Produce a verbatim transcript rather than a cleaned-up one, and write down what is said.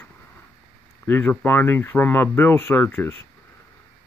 These are findings from my bill searches.